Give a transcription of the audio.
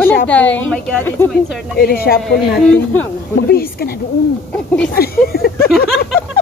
Shuffle. Oh my God, it's my turn again. I-reshuffle natin. Magbihis ka na doon.